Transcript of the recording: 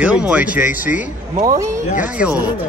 Heel mooi, JC. Mooi? Ja, joh.